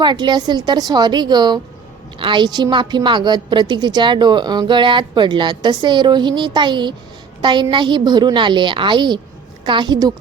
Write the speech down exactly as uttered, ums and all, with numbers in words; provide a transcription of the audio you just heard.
वाटले असेल तर सॉरी ग. आईची माफी मागत प्रतीक तिच्या डो गळ्यात पडला. तसे रोहिणी ताई ताईंनाही भरून आले. आई, काही दुख.